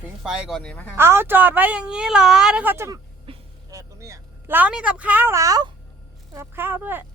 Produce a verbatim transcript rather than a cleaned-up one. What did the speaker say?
ผิงไฟก่อนนี่มา เอาจอดไว้อย่างนี้เหรอเดี๋ยวเขาจะ แอบตรงเนี้ย เรานี่กับข้าวแล้วกับข้าวด้วย